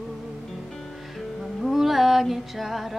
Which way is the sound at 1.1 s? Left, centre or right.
Centre.